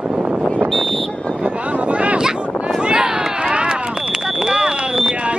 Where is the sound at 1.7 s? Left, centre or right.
Right.